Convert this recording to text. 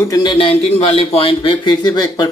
219 वाले पॉइंट पे फिर से एक बार।